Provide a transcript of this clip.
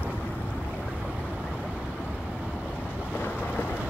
(no speech)